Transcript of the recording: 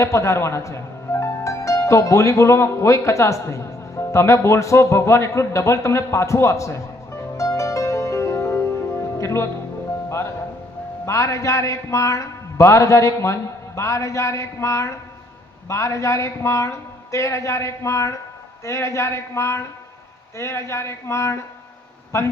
પધારવાના છે. તો બોલી બોલવામાં કોઈ કચાશ નહીં. તમે બોલશો, ભગવાન એટલું ડબલ તમને પાછું આપશે. કેટલું હતું? 12,000. 12,001 માણ. 12,001 મણ. 12,001 માણ, 12,001 માણ, 13,001 માણ, 13,001 માણ, 13,001 માણ.